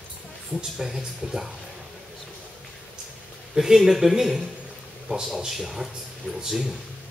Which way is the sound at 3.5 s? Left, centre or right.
Centre.